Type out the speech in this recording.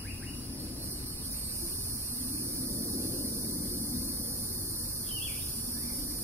(no speech)